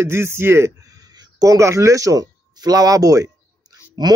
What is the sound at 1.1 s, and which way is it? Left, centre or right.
A man's voice, right.